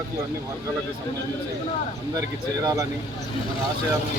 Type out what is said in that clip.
అన్ని వర్గాలకు సంబంధించి అందరికీ చేరాలని, మన ఆశయాలను.